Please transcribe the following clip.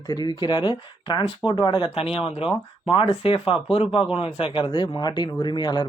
தெரிவிக்கிறாரு. Transport வாடகை தனியாக வந்துடும். மாடு சேஃபாக பொறுப்பாக கொண்டு வந்து சேர்க்கறது மாட்டின் உரிமையாளர்.